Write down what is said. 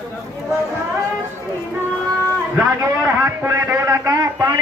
जागेवर हात कोणी देऊ नका. पाणी.